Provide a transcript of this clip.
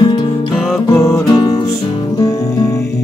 agora do sole.